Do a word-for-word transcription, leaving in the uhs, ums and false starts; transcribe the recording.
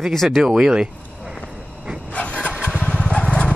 I think you said do a wheelie.